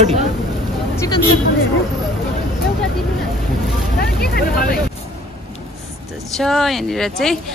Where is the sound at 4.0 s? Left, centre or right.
Left.